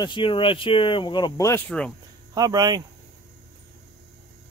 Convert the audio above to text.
This unit right here, and we're going to blister them. Hi, Brian.